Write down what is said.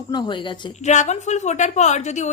শুকনো হয়ে গেছে। ড্রাগন ফুল ফোটার পর যদি